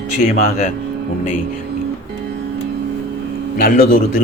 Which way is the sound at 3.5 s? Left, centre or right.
Left.